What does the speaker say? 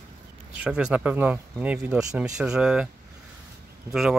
Szew jest na pewno mniej widoczny. Myślę, że dużo